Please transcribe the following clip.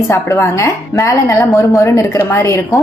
சாப்பிடுவாங்க. மேல நல்லா மொறு மொறுன்னு இருக்கிற மாதிரி இருக்கும்.